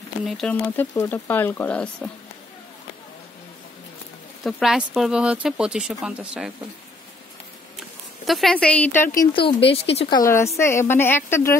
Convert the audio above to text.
এটার মধ্যে পুরোটা পার্ল করা আছে। তো প্রাইস পড়বে হচ্ছে 2550 টাকা করে। তো ফ্রেন্ডস, এইটার কিন্তু বেশ কিছু কালার আছে, মানে একটা ড্রেস।